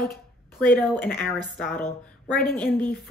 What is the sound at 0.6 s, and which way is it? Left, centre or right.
A woman's voice, centre.